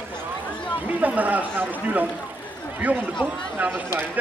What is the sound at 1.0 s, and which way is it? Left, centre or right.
Speech, right.